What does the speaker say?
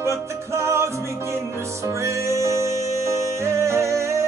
But the clouds begin to spread.